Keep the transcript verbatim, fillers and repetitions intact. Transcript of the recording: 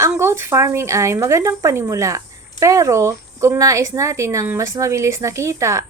Ang goat farming ay magandang panimula, pero kung nais natin ng mas mabilis na kita.